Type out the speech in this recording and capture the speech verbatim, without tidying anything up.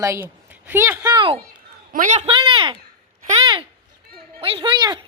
લાવીએ. મજા ને? હા.